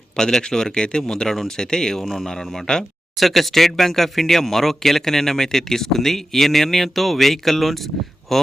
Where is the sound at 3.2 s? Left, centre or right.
Centre.